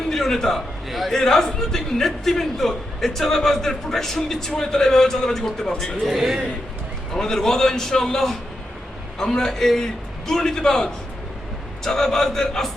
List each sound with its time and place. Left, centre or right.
0.1 s a man's voice: centre
1.1 s a man's voice: centre
6.1 s a man's voice: centre
7.1 s a man's voice: centre